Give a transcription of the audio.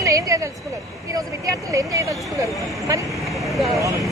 ఏం చేయదలుచుకున్నారు? ఈరోజు విద్యార్థులు ఏం చేయదలుచుకున్నారు? మరి.